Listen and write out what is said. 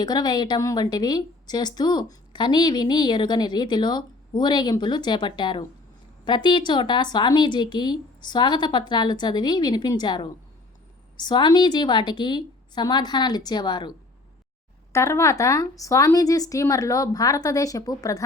ఎగురవేయటం వంటివి చేస్తూ కనీవినీ ఎరుగని రీతిలో ఊరేగింపులు చేపట్టారు. ప్రతి చోట స్వామీజీకి స్వాగత పత్రాలు చదివి వినిపించారు. స్వామీజీ వాటికి సమాధానాలిచ్చేవారు. తర్వాత స్వామీజీ స్టీమర్లో భారతదేశపు ప్రధాన.